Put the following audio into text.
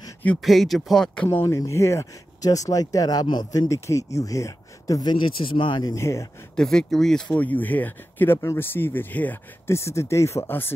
You paid your part. Come on in here. Just like that, I'm going to vindicate you here. The vengeance is mine in here. The victory is for you here. Get up and receive it here. This is the day for us.